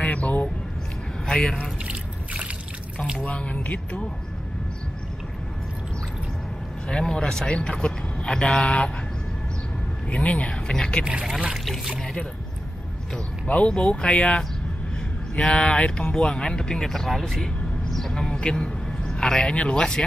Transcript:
Kayak bau air pembuangan gitu. Saya mau rasain, takut ada ininya, penyakitnya. Janganlah, di ini aja tuh. Tuh, bau-bau kayak ya air pembuangan, tapi nggak terlalu sih, karena mungkin areanya luas ya.